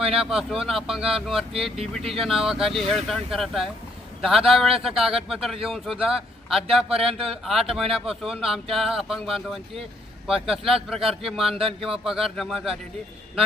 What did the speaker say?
महिन्यापासून अपंगांवरती डीबीटीच्या नावाखाली हेळसांड करत आहे. 10-10 वेळेचं कागदपत्र देऊन सुद्धा अद्यापर्यंत 8 महिन्यापासून आमच्या अपंग बांधवांची कसल्याच प्रकारची मानधन किंवा पगार जमा झालेली नाही.